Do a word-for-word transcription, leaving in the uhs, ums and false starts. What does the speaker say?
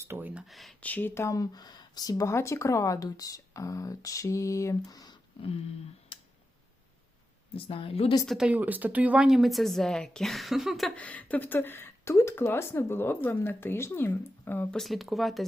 Достойна, чи там всі багаті крадуть, чи, не знаю, люди з татуюваннями — це зеки. Тобто тут класно було б вам на тижні послідкувати.